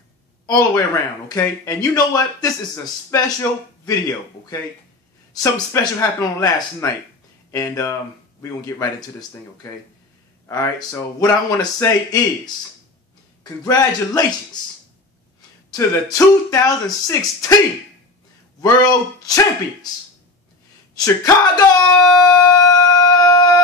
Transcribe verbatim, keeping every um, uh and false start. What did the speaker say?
All the way around, okay? And you know what? This is a special video, okay? Something special happened on last night. And um, we're gonna get right into this thing, okay? All right, so what I wanna say is, congratulations to the two thousand sixteen World Champions, Chicago.